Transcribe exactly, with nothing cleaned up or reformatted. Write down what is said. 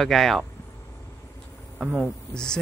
Out. I'm gonna zoom.